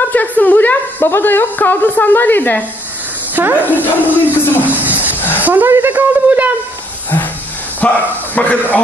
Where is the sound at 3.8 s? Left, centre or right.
Right.